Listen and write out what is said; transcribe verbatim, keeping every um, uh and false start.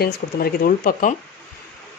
கொடுத்த மாதிரி இருக்குது. இது உள்பக்கம்.